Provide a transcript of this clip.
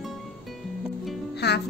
Half